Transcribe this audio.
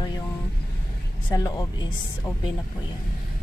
Yung sa loob is open na po yan.